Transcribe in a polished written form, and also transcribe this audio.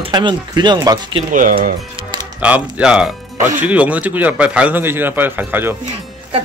타면 그냥 막 시키는 거야. 아, 야, 아, 지금 영상 찍고 있잖아. 빨리 반성의 시간 빨리 가져.